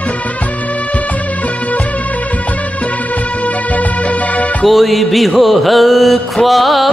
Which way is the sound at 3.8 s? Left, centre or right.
Left.